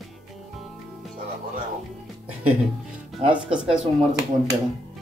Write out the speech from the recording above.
चला, बरं आहे मग. आज कसं काय सोमवारचा फोन केला?